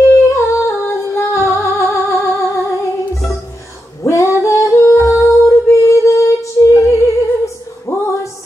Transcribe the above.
Whether loud be their cheers or